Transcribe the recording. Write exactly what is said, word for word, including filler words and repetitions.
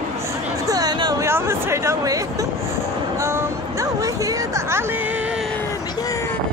I know, we all miss her, don't we? Um, no, we're here at the island! Yay!